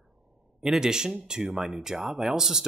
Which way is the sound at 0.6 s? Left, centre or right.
Centre.